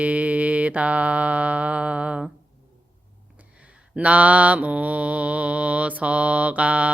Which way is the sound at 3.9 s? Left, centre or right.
Right.